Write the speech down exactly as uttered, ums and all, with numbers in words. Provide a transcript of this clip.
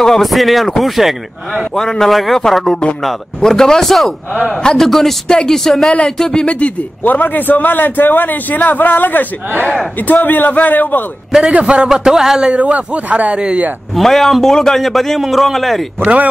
Abasiinayaan kuu sheegnay, waana nalagaga fara dhuudhuubnaaday. War gaboosow, hadda gooniisutaaggii Somaliland Itoobiya ma diiday? War markay Somaliland Taiwan iyo Shiinaha faraha la gashay, Etoobiya lafeenay u baqday. Dheriga farabata waxaa la yidhi waa fuud xaraareeyaa. Maya ambuulo galnya badiin mangroonga la eri.